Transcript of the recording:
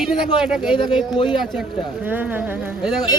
এটা দেখো, এটা এই দেখো, এই কই আছে একটা। হ্যাঁ হ্যাঁ হ্যাঁ হ্যাঁ। এই দেখো।